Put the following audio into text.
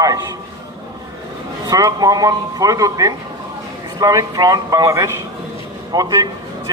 22। Syed Mohammad Farid Uddin, Islamic front Bangladesh, Pratik.